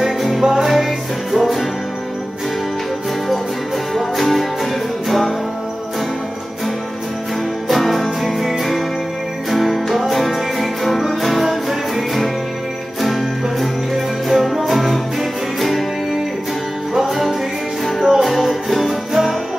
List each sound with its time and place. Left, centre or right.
0.4 s music: centre
0.7 s music: centre
3.9 s music: centre
8.0 s music: centre
13.0 s music: centre
17.1 s music: centre